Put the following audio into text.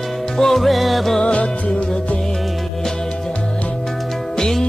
forever till the day I die. In